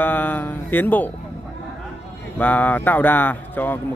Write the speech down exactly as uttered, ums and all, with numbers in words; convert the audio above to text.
tiến bộ và tạo đà cho một.